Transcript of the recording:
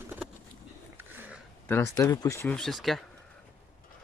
Teraz te wypuścimy wszystkie.